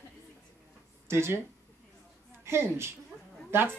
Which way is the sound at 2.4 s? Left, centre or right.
Right.